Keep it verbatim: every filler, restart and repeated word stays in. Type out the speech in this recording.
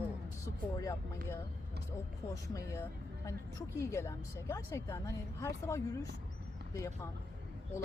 Spor yapmayı, işte o koşmayı, hani çok iyi gelen bir şey. Gerçekten hani her sabah yürüyüş de yapan.